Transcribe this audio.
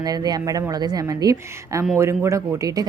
അന്നേരം അമ്മയുടെ മുളക് ചമ്മന്തിയും മോരും കൂടെ കൂട്ടിയിട്ട്.